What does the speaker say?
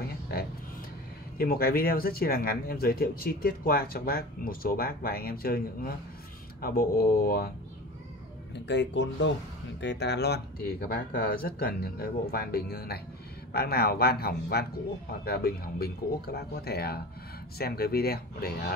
Nhé. Đấy. Thì một cái video rất chi là ngắn, em giới thiệu chi tiết qua cho bác, một số bác và anh em chơi những bộ những cây condo, những cây talon thì các bác rất cần những cái bộ van bình như này. Bác nào van hỏng van cũ hoặc là bình hỏng bình cũ, các bác có thể xem cái video để.